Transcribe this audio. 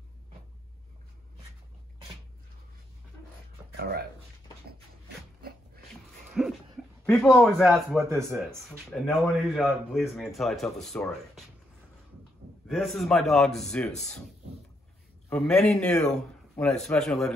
All right. People always ask what this is, and no one usually believes me until I tell the story. This is my dog, Zeus, who many knew when I especially lived